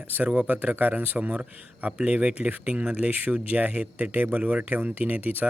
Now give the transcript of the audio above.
सर्व पत्रकारांसमोर आपले वेटलिफ्टिंगमधले शूज जे आहेत ते टेबलवर ठेवून तिने तिचा.